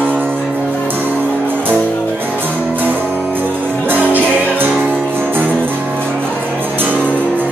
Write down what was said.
I can't.